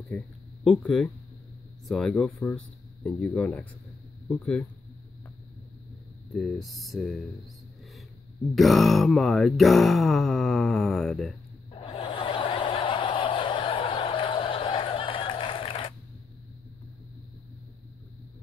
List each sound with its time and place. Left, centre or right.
0.1 s speech: centre
6.3 s speech: centre
8.5 s speech: centre
11.7 s a sound: centre